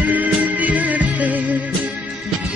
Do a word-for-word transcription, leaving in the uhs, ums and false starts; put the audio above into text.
Olvidarte.